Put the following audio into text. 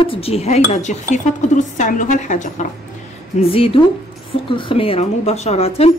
تجي هايلة، تجي خفيفة، تقدروا تستعملوها لحاجة أخرى. نزيدو فوق الخميره مباشرة.